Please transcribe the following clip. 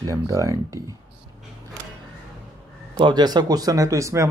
Lambda n t. तो अब जैसा क्वेश्चन है तो इसमें हम।